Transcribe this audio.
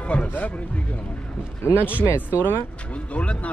Oxirida 120. Bundan tushmaysiz, to'g'rimi? O'zi davlat.